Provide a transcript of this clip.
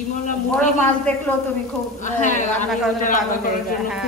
বড় মাছ দেখলেও তুমি খুব রান্না করার জন্য পাগল হয়ে যাও। হ্যাঁ।